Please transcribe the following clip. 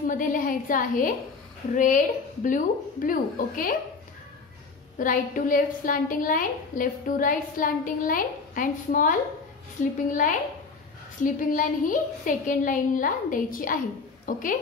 मध्ये लिहायचं आहे red, blue, blue. Okay, right to left slanting line, left to right slanting line and small sleeping line. Sleeping line he second लाईनला द्यायची आहे. Okay.